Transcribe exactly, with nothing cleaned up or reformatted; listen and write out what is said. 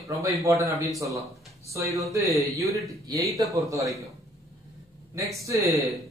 ரொம்ப இம்பார்ட்டன்ட் அப்படின்னு சொல்லலாம். சோ இது வந்து யூனிட் எயிட்டை பொறுத்த வரைக்கும். நெக்ஸ்ட்.